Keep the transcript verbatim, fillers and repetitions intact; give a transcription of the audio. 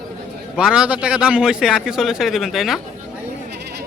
বারো হাজার টাকা দাম হয়েছে, আর কিছু হলে ছেড়ে দেবেন, তাই না?